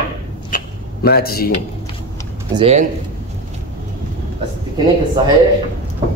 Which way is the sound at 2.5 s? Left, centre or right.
Right.